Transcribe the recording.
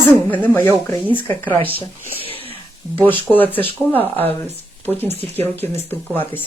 У мене моя українська краща. Бо школа — це школа, а потім стільки років не спілкуватися.